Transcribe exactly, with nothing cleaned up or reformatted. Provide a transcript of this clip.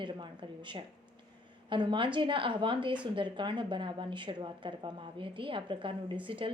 નિર્માણ કર્યું છે. હનુમાનજીના આહવાનથી સુંદરકાંડ બનાવવાની શરૂઆત કરવામાં આવી હતી. આ પ્રકારનું ડિજિટલ.